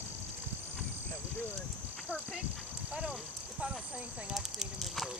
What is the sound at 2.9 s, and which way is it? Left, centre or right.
Speech, centre.